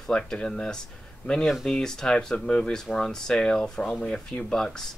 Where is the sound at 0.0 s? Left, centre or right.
Centre.